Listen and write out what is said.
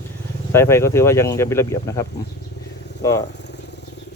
สายไฟก็ถือว่ายังเป็นระเบียบนะครับ ก็